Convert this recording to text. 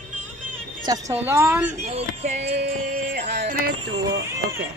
Just hold on. Okay. Okay.